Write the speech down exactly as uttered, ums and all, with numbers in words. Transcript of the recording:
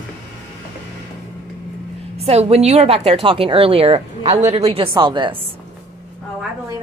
So when you were back there talking earlier, yeah. I literally just saw this. Oh, I believe.